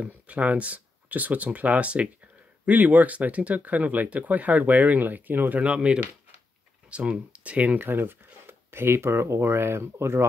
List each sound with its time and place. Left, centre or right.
0.0 s speech: right
5.6 s speech: right
7.8 s speech: right